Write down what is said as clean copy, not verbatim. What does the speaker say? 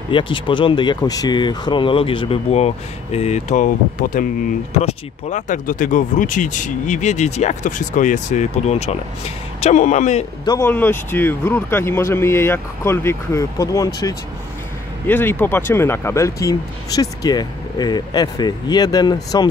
Jakiś porządek, jakąś chronologię, żeby było to potem prościej po latach do tego wrócić i wiedzieć, jak to wszystko jest podłączone. Czemu mamy dowolność w rurkach i możemy je jakkolwiek podłączyć? Jeżeli popatrzymy na kabelki, wszystkie F1 są